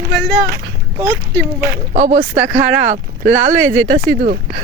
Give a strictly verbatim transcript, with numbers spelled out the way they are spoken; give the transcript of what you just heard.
Mobile কতটি mobile. অবস্থা খারাপ, লাল হয়ে যেতাছি তো।